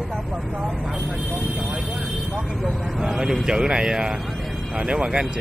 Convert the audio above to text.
Nói chung chữ này nếu mà các anh chị.